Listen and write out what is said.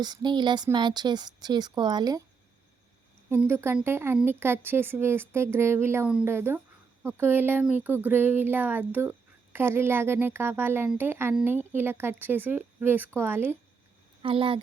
ఇలా స్మాష్ చేసుకోవాలి. ఎందుకంటే అన్నీ కట్ చేసి వేస్తే గ్రేవీలా ఉండదు. ఒకవేళ మీకు గ్రేవీలా వద్దు, కర్రీ లాగానే కావాలంటే అన్నీ ఇలా కట్ చేసి వేసుకోవాలి. అలాగే.